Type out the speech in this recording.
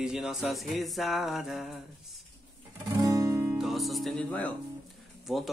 De nossas risadas. Dó sustenido maior. Vão.